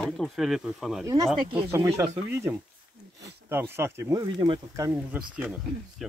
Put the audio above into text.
Вот он фиолетовый фонарик. И у нас такие то, что мы сейчас увидим, там в шахте, мы увидим этот камень уже в стенах.